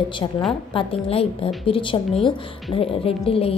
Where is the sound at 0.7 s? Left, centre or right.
Left.